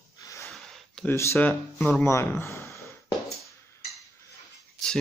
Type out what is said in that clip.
То і все нормально.